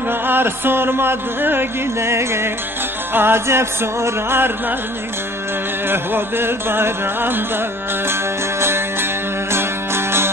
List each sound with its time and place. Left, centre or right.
0.3 s music: right
3.2 s music: right
5.9 s music: right